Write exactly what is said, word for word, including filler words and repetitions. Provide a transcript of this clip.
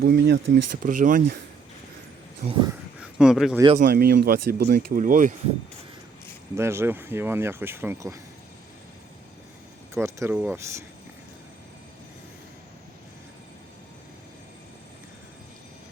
Буду міняти місце проживання. Ну, наприклад, я знаю мінімум двадцять будинків у Львові, де жив Іван Якович Франко. Квартирувався.